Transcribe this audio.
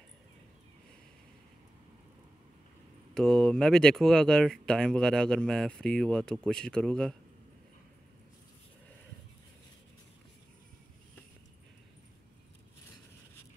तो मैं भी देखूँगा, अगर टाइम वगैरह अगर मैं फ्री हुआ तो कोशिश करूँगा।